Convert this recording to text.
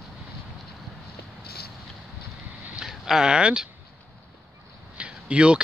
And you